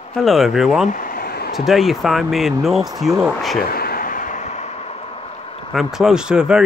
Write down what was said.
Hello everyone, today you find me in North Yorkshire. I'm close to a very